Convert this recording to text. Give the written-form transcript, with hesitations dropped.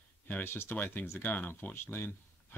You know, it's just the way things are going, unfortunately, and